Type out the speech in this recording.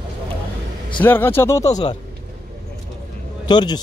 Силер канча деп атасыңар? 400.